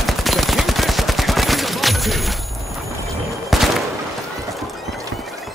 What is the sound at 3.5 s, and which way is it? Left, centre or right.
Gunshot, centre.